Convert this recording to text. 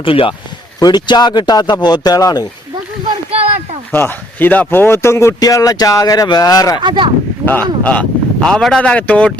കിട്ടില്ല, പിടിച്ചാ കിട്ടാത്ത പോത്തുകളാണ്. ഇതാ പോത്തും കുട്ടികളുടെ ചാകര വേറെ. ആ അവിടെ തോട്ടി.